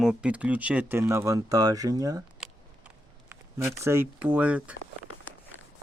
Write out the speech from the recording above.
Підключити навантаження на цей порт.